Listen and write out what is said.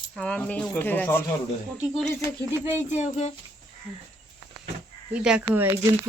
আমার মেয়ে উঠে গেছে। পটি করেছে, খিদে পেয়েছে ওকে। ওই দেখো একজন।